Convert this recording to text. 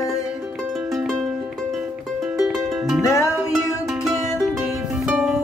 Now you can be fooled.